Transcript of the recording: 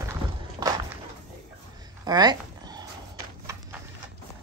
All right.